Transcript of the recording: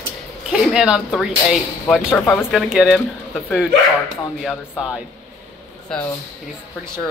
Came in on 3-8. Wasn't sure if I was going to get him. The food cart's on the other side. So he's pretty sure.